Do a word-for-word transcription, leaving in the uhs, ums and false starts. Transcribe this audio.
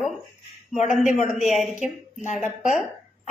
മുടന്തി മുടന്തിയായിരിക്കും നടപ്പ്.